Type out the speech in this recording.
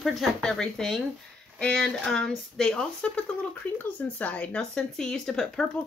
Protect everything. And they also put the little crinkles inside. Now, Scentsy used to put purple